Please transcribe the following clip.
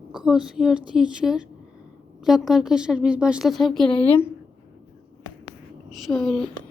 Choose your teacher. Bir dakika arkadaşlar, biz başlatıp gelelim. Şöyle.